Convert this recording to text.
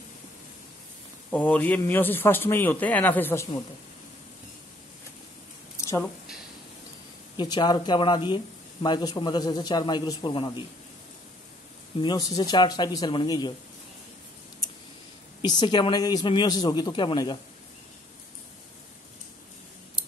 और ये meiosis first में ही होते हैं, एनाफेज फर्स्ट में होते हैं। चलो ये चार क्या बना दिए, microspore mother cell से चार माइक्रोस्पोर बना दिए। मियोसिस से चार टाइप की सेल बन गई जो। इससे क्या बनेगा, इसमें मियोसिस होगी तो क्या बनेगा?